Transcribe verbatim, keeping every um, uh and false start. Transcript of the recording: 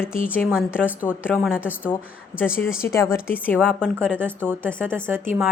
ती जे मंत्र स्तोत्र म्हणत असतो, जशी जशी त्यावरती सेवा आपण करत असतो तसं तसं ती माळ.